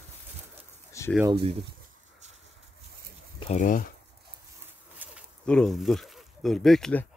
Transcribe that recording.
Şey aldıydım. Tara. Dur oğlum dur. Dur bekle.